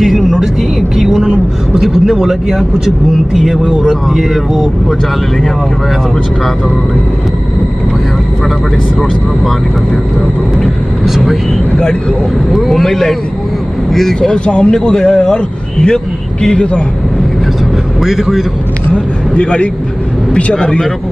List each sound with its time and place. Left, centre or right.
0.0 s vehicle: centre
1.8 s speech: centre
11.7 s speech: left
12.4 s a man's voice: centre
14.3 s speech: left
18.0 s speech: centre
18.9 s a sound: left
20.3 s speech: left